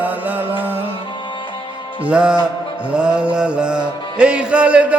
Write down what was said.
লা লা লা লা লা লা। এই খালেদা।